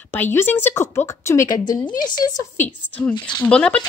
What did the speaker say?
By using the cookbook to make a delicious feast. Bon appetit!